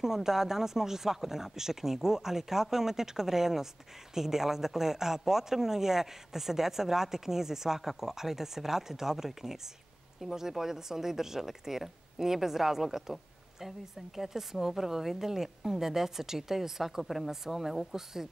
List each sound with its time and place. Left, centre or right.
0.0 s speech: centre